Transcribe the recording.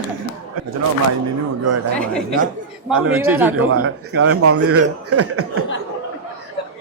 ကျွန်တော်အမကြီးမင်းမျိုးကိုပြောတဲ့အတိုင်းပါပဲနော်။ မောင်လေးပဲလား။ ကျေးဇူးတင်ပါတယ်ငါလည်းမောင်လေးပဲ။